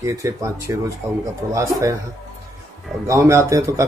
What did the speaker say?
किए थे। 5-6 रोज का उनका प्रवास था यहाँ, और गांव में आते हैं तो।